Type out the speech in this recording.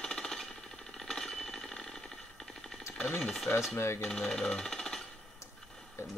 Having the fast mag in that.